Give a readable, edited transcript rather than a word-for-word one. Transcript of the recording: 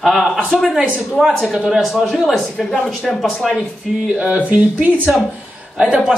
Особенная ситуация, которая сложилась, когда мы читаем послание к филиппийцам, это